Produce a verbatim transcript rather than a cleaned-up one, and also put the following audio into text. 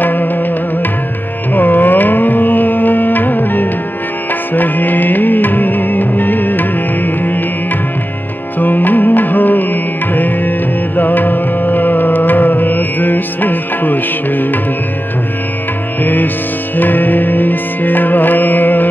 और सही, तुम हो बेदाग से खुश इससे सिवा।